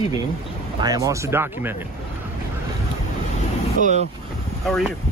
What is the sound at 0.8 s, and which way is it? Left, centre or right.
Speech, centre.